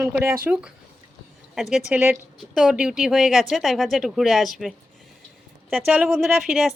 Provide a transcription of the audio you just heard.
করে আসুক। আজকে ছেলের তো ডিউটি হয়ে গেছে, তাই ভাবছি একটু ঘুরে আসবে। তা চলো বন্ধুরা, ফিরে আসছি।